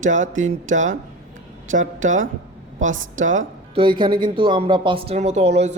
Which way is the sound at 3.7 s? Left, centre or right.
Right.